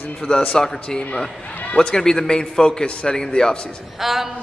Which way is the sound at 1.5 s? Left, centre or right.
Left.